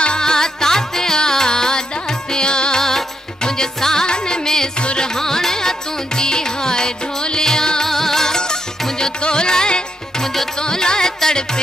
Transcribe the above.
تاتيا ڏاتيا، منهنجي ساهن ۾ سرهاڻ تنهنجي هاءِ ڍوليا. منهنجو تو لاءِ تڙپي.